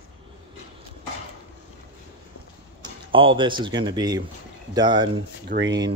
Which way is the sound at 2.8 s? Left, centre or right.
Centre.